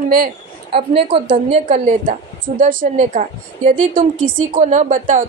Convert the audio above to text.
मैं अपने को धन्य कर लेता। सुदर्शन ने कहा, यदि तुम किसी को न बताओ।